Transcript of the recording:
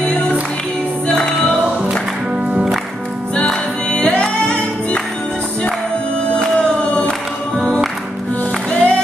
You see so does it end to show?